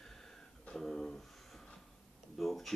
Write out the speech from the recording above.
До